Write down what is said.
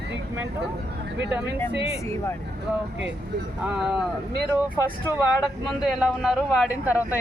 Treatment vitamin C. Okay. మీరు first వాడక ముందు ఎలా ఉన్నారు, వాడిన తర్వాత?